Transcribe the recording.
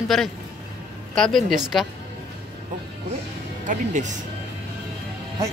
Pare. Cabin desu ka? Oh, kore? Cabin desu. Hai.